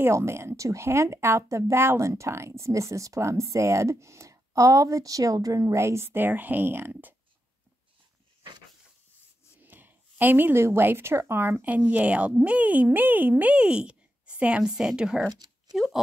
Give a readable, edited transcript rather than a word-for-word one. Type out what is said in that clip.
Mailmen to hand out the valentines, Mrs. Plum said. All the children raised their hand. Amylu waved her arm and yelled, "Me, me, me!" Sam said to her, "You